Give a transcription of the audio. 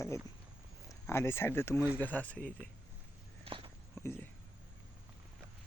আর এই সাইডে তো মরিচ গাছ আছে, এই যে ওই যে।